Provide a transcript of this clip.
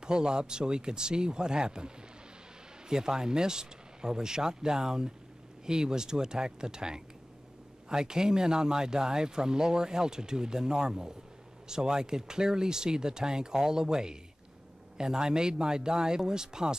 Pull up so he could see what happened. If I missed or was shot down, he was to attack the tank. I came in on my dive from lower altitude than normal, so I could clearly see the tank all the way, and I made my dive as possible.